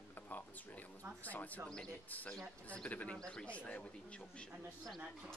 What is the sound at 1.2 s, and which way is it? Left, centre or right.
Speech, left.